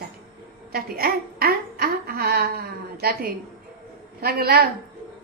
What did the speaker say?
ଚାଟି, ଚାଟି, ଆ ଆ ଆ ଆ, ଚାଟି। ଲାଗିଲା।